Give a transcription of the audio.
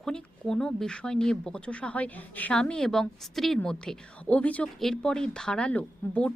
কোনো বিষয় নিয়ে বচসা হয় স্বামী এবং স্ত্রীর মধ্যে। অভিযোগ, এরপরই ধারালো।